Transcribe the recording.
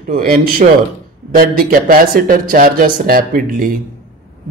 To ensure that the capacitor charges rapidly.